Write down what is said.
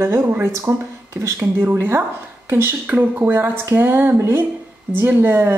غير وريتكم كيفاش كنديروا ليها. كنشكلوا الكويرات كاملين ديال.